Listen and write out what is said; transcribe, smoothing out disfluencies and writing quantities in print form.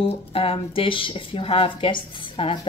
Dish if you have guests at the